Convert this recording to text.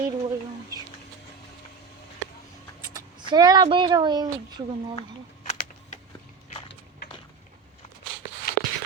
હોય એવું છે. શેળા બૈરા હોય એવી જ સુગંધ આવે છે.